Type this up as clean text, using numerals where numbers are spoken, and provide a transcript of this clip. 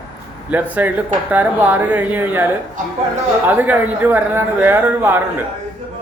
Left സൈഡിൽ കൊട്ടാരം bar കഴിഞ്ഞ് കഴിഞ്ഞാൽ അത് കഴിഞ്ഞിട്ട് വരുന്നതാണ് വേറൊരു ബാറുണ്ട്.